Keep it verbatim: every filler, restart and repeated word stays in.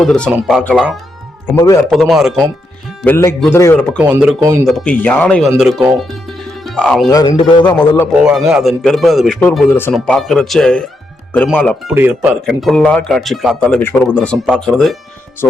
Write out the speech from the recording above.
தரிசனம் பார்க்கலாம். ரொம்பவே அற்புதமாக இருக்கும். வெள்ளை குதிரை ஒரு பக்கம் வந்திருக்கும், இந்த பக்கம் யானை வந்திருக்கும். அவங்க ரெண்டு பேர் தான் முதல்ல போவாங்க. அதன் பிறகு அது விஸ்வரூப தரிசனம் பார்க்கறச்ச பெருமாள் அப்படி இருப்பார். கண்கொள்ளா காட்சி காத்தால விஸ்வரூப தரிசனம் பார்க்கறது. ஸோ.